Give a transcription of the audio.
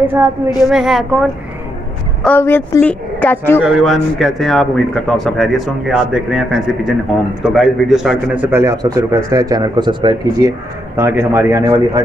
साथ वीडियो में है कौन? ऑब्वियसली चाचू। एवरीवन, कैसे हैं आप? उम्मीद करता हूँ सब खैरियत से होंगे। आप देख रहे हैं fancy pigeon home. तो guys, video start करने से पहले आप सबसे रिक्वेस्ट है, चैनल को सब्सक्राइब कीजिए ताकि हमारी आने वाली हर